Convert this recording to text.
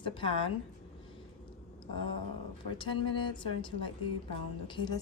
The pan for 10 minutes or until lightly browned. Okay, let's.